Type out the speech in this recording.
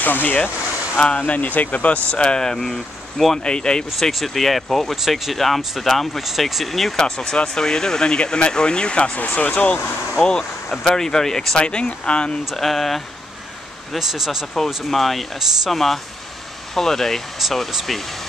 From here, and then you take the bus 188, which takes you to the airport, which takes you to Amsterdam, which takes you to Newcastle. So that's the way you do it. Then you get the metro in Newcastle. So it's all very, very exciting, and this is, I suppose, my summer holiday, so to speak.